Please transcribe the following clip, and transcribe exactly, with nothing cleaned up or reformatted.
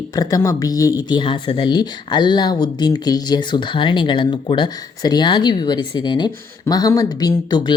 ಪ್ರಥಮ B A ಇತಿಹಾಸದಲ್ಲಿ ಅಲ್ಲಾವುದ್ದೀನ್ ಖಿಲ್ಜಿಯ ಸುಧಾರಣೆಗಳನ್ನು ಕೂಡ ಸರಿಯಾಗಿ ವಿವರಿಸಿದ್ದೇನೆ. ಮಹಮ್ಮದ್ ಬಿನ್ ತುಗ್ಲಕ್.